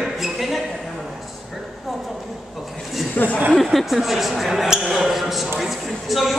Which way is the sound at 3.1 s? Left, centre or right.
Left.